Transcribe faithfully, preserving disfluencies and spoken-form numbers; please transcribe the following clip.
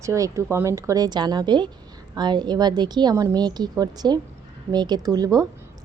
একটু কমেন্ট করে জানাবে। আর এবার দেখি আমার মেয়ে কি করছে, মেয়েকে তুলবো।